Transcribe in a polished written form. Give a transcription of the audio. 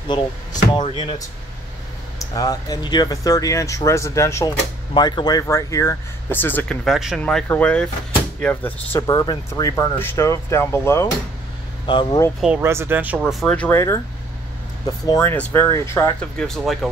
Little smaller units. And you do have a 30-inch residential microwave right here. This is a convection microwave. You have the Suburban 3-burner stove down below. Whirlpool residential refrigerator. The flooring is very attractive, gives it like a